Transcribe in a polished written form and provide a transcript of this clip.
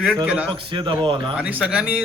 Create केला. सर्वपक्षीय दबाव आला. आणि सगळ्यांनी.